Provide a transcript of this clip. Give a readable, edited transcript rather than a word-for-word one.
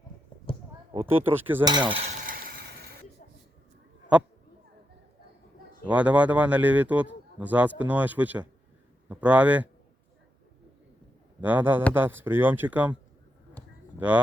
Отут трошки зам'яв. Оп. Давай, давай, давай, на лівій тут. Назад спиною швидше. На правій. Да, з прийомчиком. Да.